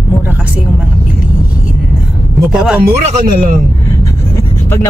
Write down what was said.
Mura kasi yung mga bilihin. Mapapamura ka na lang. Pag